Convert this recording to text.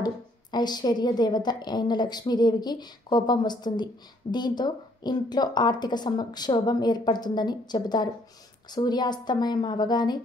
ఐశ్వర్య దేవత అయిన లక్ష్మీదేవికి కోపం వస్తుంది. దీంతో ఇంట్లో ఆర్థిక సంక్షోభం ఏర్పడుతుందని చెబుతారు. సూర్యాస్తమయం అవగానే.